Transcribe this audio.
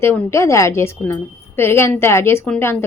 ఉంటే అది యాడ్ చేసుకున్నాను. పెరుగు ఎంత యాడ్ చేసుకుంటే అంత.